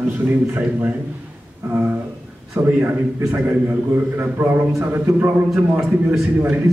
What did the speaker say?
सुने, उत्साहित भएँ। सबै हामी पेसाकर्मीहरूको एउटा प्रब्लम छ र त्यो प्रब्लम चाहिँ म अस्ति मेरो सिनेमा रिलिज।